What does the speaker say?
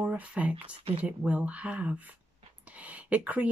Effect that it will have. It creates.